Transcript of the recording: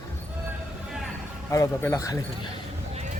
હાલો તો પહેલાં ખાલી કરીએ.